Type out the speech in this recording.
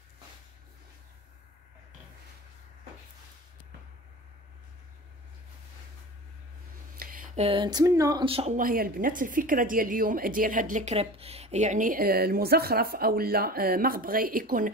نتمنى ان شاء الله يا البنات الفكرة ديال اليوم ديال هاد الكريب يعني المزخرف أو لا marbré يكون.